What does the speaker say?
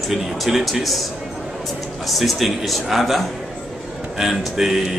Between utilities, assisting each other, and the